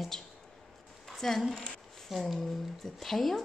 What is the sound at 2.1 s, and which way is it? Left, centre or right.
A woman's voice, centre.